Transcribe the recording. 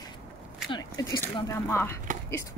No niin, nyt istutaan tähän maahan. Istu.